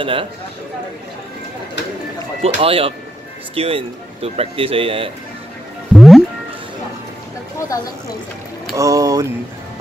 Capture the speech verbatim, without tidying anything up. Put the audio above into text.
Ah. Put all your skill into practice already, right? The call doesn't close. Oh.